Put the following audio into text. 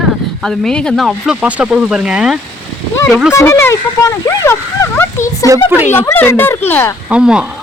அது மேகம் தான் அவ்வளோ ஃபாஸ்ட்டாக போகுது பாருங்க. எவ்வளோ இப்ப போன எப்படி? எவ்வளவு இருக்குங்க. ஆமாம்.